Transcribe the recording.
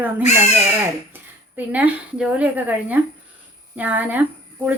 വന്നില്ല, അത് വേറെ കാര്യം. പിന്നെ ജോലിയൊക്കെ കഴിഞ്ഞ് ഞാൻ കുളി.